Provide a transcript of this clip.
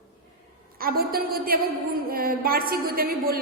আবর্তন গতি এবং বার্ষিক গতি আমি বললাম।